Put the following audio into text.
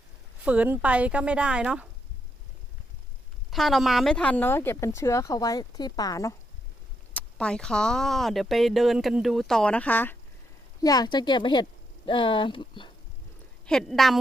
ฝืนไปก็ไม่ได้เนาะ ถ้าเรามาไม่ทันเนาะเก็บเป็นเชื้อเขาไว้ที่ป่าเนาะ ไปค่ะ เดี๋ยวไปเดินกันดูต่อนะคะ อยากจะเก็บเห็ดดำ